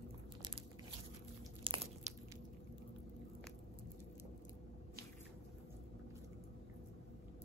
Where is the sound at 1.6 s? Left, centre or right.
Centre.